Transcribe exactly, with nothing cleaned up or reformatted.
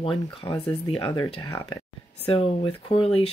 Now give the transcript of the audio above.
One causes the other to happen. So with correlation,